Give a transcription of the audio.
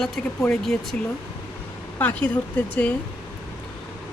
থেকে পড়ে গিয়েছিল পাখি ধরতে যেয়ে।